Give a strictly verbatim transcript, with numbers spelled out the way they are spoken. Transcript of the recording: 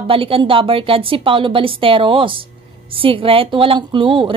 Balik ang Dabarkads si Paolo Ballesteros. Secret, walang clue.